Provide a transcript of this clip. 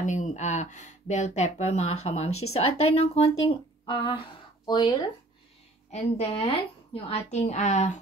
Aming bell pepper, mga kamamshi. So, add tayo ng konting oil. And then, yung ating